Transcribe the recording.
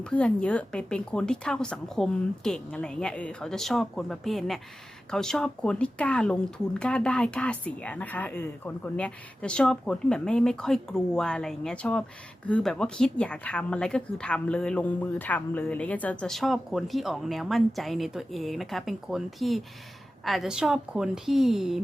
เพื่อนเยอะไปเป็นคนที่เข้าสังคมเก่งอะไรเงี้ยเออเขาจะชอบคนประเภทเนี้ยเขาชอบคนที่กล้าลงทุนกล้าได้กล้าเสียนะคะเออคนคนเนี้ยจะชอบคนที่แบบไม่ค่อยกลัวอะไรเงี้ยชอบคือแบบว่าคิดอยากทำอะไรก็คือทำเลยลงมือทำเลยอะไรเงี้ยจะชอบคนที่ออกแนวมั่นใจในตัวเองนะคะ เป็นคนที่ อาจจะชอบคนที่